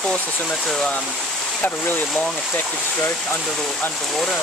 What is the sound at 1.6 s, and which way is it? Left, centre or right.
Speech, left.